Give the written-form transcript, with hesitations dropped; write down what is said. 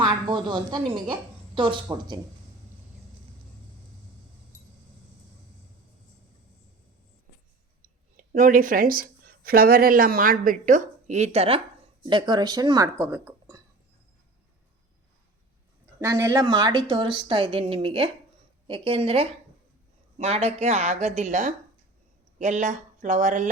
ಮಾಡ್ಬೋದು ಅಂತ ನಿಮಗೆ ತೋರಿಸ್ಕೊಡ್ತೀನಿ. ನೋಡಿ ಫ್ರೆಂಡ್ಸ್, ಫ್ಲವರೆಲ್ಲ ಮಾಡಿಬಿಟ್ಟು ಈ ಥರ ಡೆಕೋರೇಷನ್ ಮಾಡ್ಕೋಬೇಕು. ನಾನೆಲ್ಲ ಮಾಡಿ ತೋರಿಸ್ತಾ ಇದ್ದೀನಿ ನಿಮಗೆ, ಏಕೆಂದರೆ ಮಾಡೋಕ್ಕೆ ಆಗೋದಿಲ್ಲ. ಎಲ್ಲ ಫ್ಲವರೆಲ್ಲ.